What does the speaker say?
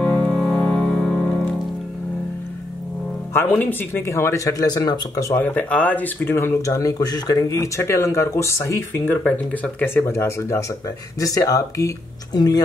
Harmonium सीखने के हमारे छठे लेसन में आप सबका स्वागत है। आज इस वीडियो में हम लोग जानने की कोशिश करेंगे कि छठे अलंकार को सही फिंगर पैटर्न के साथ कैसे बजा जा सकता है, जिससे आपकी उंगलियां।